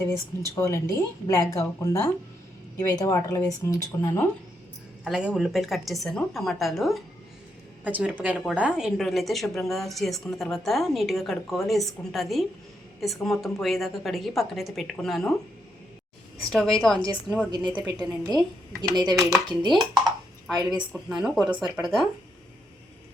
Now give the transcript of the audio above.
వేసుకుని ఉంచుకోవాలండి, బ్లాక్ అవ్వకుండా. ఇవైతే వాటర్లో వేసుకుని ఉంచుకున్నాను. అలాగే ఉల్లిపాయలు కట్ చేశాను, టమాటాలు, పచ్చిమిరపకాయలు కూడా ఎండు రోజులు అయితే శుభ్రంగా చేసుకున్న తర్వాత నీట్గా కడుక్కోవాలి. వేసుకుంటుంది ఇసుక మొత్తం పోయేదాకా కడిగి పక్కనైతే పెట్టుకున్నాను. స్టవ్ అయితే ఆన్ చేసుకుని ఒక గిన్నె అయితే పెట్టానండి. గిన్నె అయితే వేడెక్కింది. ఆయిల్ వేసుకుంటున్నాను కూర సరిపడగా.